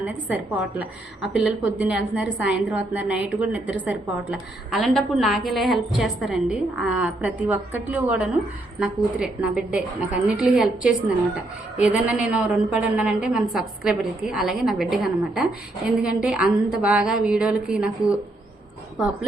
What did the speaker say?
అనేది సరిపోవట్లే. ఆ పిల్లలు పొద్దున్నే వెళ్తున్నారు, సాయంత్రం వస్తున్నారు, నైట్ కూడా నిద్ర సరిపోవట్లే. అలాంటప్పుడు నాకెలా హెల్ప్ చేస్తారండి? ప్రతి ఒక్కట్లో కూడాను నా కూతురే, నా బిడ్డే నాకు అన్నిట్లో హెల్ప్ చేసింది అనమాట. ఏదన్నా నేను రుణపడి ఉన్నానంటే మన సబ్స్క్రైబర్లకి, అలాగే నా బిడ్డకి అనమాట. ఎందుకంటే అంత బాగా వీడియోలకి నాకు పాపులర్.